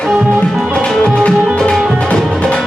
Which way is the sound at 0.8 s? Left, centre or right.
Centre.